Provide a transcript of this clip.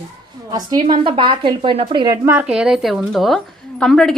ఆ స్టీమ్ అంతా బ్యాక్ వెళ్ళిపోయినప్పుడు ఈ రెడ్ మార్క్ ఏదైతే ఉందో కంప్లీట్గా.